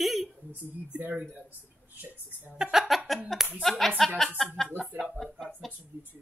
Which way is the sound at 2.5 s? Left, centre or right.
Centre.